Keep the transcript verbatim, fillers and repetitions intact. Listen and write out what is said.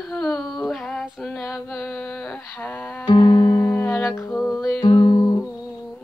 Who has never had a clue.